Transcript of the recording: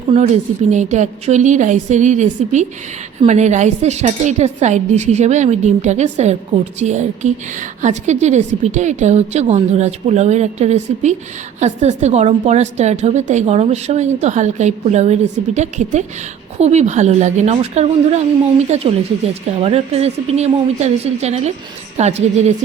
কোনো রেসিপি নেই, এটা অ্যাকচুয়ালি রাইসেরই রেসিপি, মানে রাইসের সাথে এটা সাইড ডিশ হিসেবে আমি ডিমটাকে সার্ভ করছি আর কি। আজকের যে রেসিপিটা, এটা হচ্ছে গন্ধরাজ পোলাওয়ের একটা রেসিপি। আস্তে আস্তে গরম পড়া স্টার্ট হবে, তাই গরমের সময় কিন্তু হালকা এই পোলাওয়ের রেসিপিটা খেতে খুবই ভালো লাগে। নমস্কার বন্ধুরা, আমি মৌমিতা চলে এসেছি আজকে আবারও একটা রেসিপি নিয়ে মৌমিতা হেসেল চ্যানেলে। তো আজকে যে রেসিপি